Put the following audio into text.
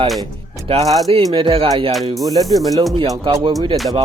တယ်။ဒါဟာသင့်အိပ်မက်ထဲကအရာတွေကိုလက်တွေ့မလုပ်မိအောင်ကာကွယ်ပေးတဲ့သဘာ